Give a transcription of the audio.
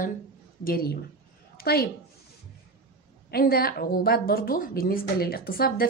جريمة. طيب عندنا عقوبات برضو بالنسبة للاغتصاب ده.